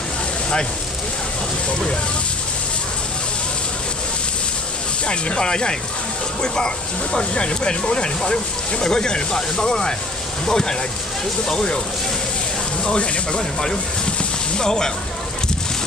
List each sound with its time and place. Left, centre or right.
5.0 s speech: left
12.8 s speech: left